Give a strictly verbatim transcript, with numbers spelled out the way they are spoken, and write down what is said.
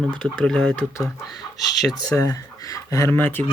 Бо тут прилягає тут ще це герметик.